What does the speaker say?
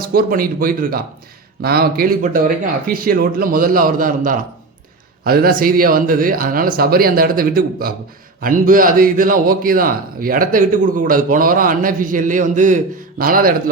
Score பண்ணிட்டு போயிட்டு இருக்கான். நான் கேள்விப்பட்ட வரைக்கும் அஃபிஷியல் ஓட்டில் முதல்ல அவர் தான் இருந்தாராம். அதுதான் செய்தியாக வந்தது. அதனால் சபரி அந்த இடத்த விட்டு, அன்பு அது இதெல்லாம் ஓகே தான், இடத்த விட்டு கொடுக்கக்கூடாது. போன வாரம் அன்அஃபிஷியல்லே வந்து 4வது இடத்துல.